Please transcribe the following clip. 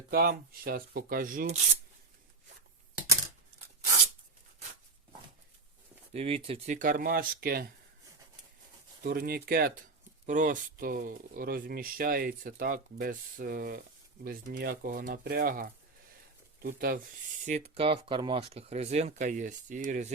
Зараз покажу. Дивіться, в ці кармашки турнікет просто розміщається так, без ніякого напряга. Тут в сітках, в кармашках резинка є, і резинка.